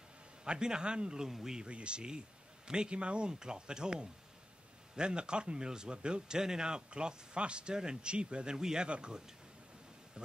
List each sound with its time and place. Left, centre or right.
0.5 s a man's voice: right
1.3 s speech: centre
1.7 s a man's voice: right
6.9 s speech: right
8.5 s a man's voice: centre
8.8 s speech: right